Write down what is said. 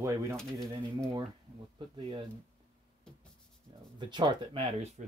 Way we don't need it anymore. And we'll put the chart that matters for